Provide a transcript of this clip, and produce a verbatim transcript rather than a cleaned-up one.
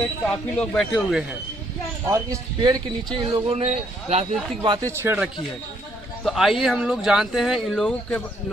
काफी लोग बैठे हुए हैं और इस पेड़ के नीचे इन लोगों ने राजनीतिक बातें छेड़ रखी है। तो आइए हम लोग जानते हैं इन लोगों के।